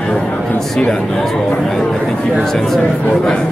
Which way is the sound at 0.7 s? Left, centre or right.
Centre.